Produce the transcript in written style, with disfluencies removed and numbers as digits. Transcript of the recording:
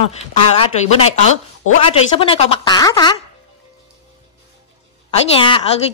À, A Trì bữa nay ở, ủa, A Trì sao bữa nay còn mặc tả ta? Ở nhà ở.